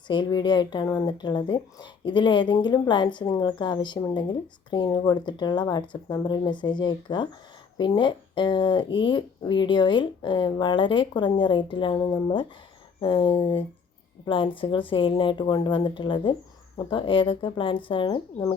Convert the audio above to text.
Sale video ആയിട്ടാണ് വന്നിട്ടുള്ളത്. ഇതിലേതെങ്കിലും പ്ലാന്റ്സ് നിങ്ങൾക്ക് ആവശ്യമുണ്ടെങ്കിൽ സ്ക്രീനിൽ കൊടുത്തിട്ടുള്ള വാട്സപ്പ് നമ്പറിൽ മെസ്സേജ് അയക്കുക. പിന്നെ ഈ വീഡിയോയിൽ വളരെ കുറഞ്ഞ റേറ്റിലാണ് നമ്മൾ പ്ലാന്റ്സുകൾ സെയിലിനായിട്ട് കൊണ്ടുവന്നിട്ടുള്ളത്. അപ്പോൾ ഏതൊക്കെ പ്ലാന്റ്സാണ് നമുക്ക്